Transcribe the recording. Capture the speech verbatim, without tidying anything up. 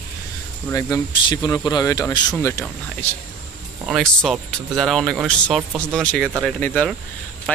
আপনার একদম শিপনের উপর হবে এটা, অনেক সুন্দর একটা ওড়না। এই যে অনেক সফট, যারা অনেক অনেক সফট পছন্দ করেন সেক্ষেত্রে তারা এটা নিতে পারবেন।